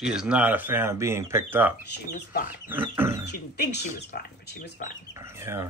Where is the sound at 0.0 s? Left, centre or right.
Centre.